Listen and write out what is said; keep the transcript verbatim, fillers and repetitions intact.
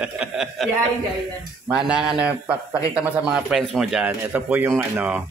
Si Aida, yan. Manang, ano, pa- pakita mo sa mga friends mo dyan. Ito po yung ano,